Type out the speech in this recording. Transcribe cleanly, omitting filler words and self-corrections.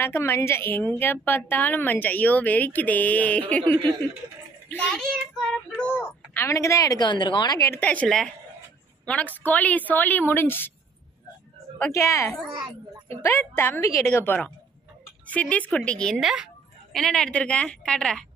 உனக்கு மஞ்சள், எங்க பார்த்தாலும் மஞ்சள். ஐயோ வெறிக்குதே. அவனுக்கு தான் எடுக்க வந்திருக்கோம். உனக்கு எடுத்தாச்சுல, உனக்கு கோழி சோழி முடிஞ்சு. ஓகே, இப்போ தம்பிக்கு எடுக்க போகிறோம். சித்திஸ் குட்டிக்கு இந்த என்னடா எடுத்திருக்கேன் காட்டுற.